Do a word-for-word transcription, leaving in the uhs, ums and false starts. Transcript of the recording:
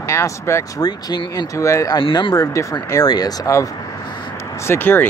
Aspects reaching into a, a number of different areas of security.